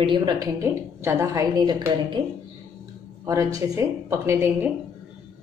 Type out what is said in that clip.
Medium रखेंगे, ज़्यादा high नहीं करेंगे और अच्छे से पकने देंगे।